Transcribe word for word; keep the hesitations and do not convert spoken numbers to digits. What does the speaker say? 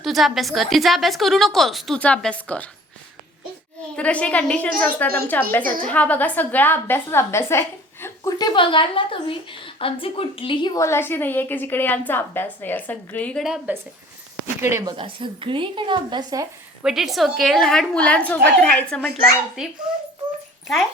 तुझा अभ्यास कर, तिचा अभ्यास करू नकोस, तुझा अभ्यास कर. तर असे कंडिशन्स असतात आमच्या अभ्यासाचे. हा बघा, सगळा अभ्यासच अभ्यास आहे. कुठे बघाल ना तुम्ही, आमची कुठलीही वॉल अशी नाही आहे की जिकडे यांचा अभ्यास नाही आहे. सगळीकडे अभ्यास आहे. इकडे बघा, सगळीकडे अभ्यास आहे. But it's okay. लहान मुलांसोबत राहायचं म्हटल्यावरती काय.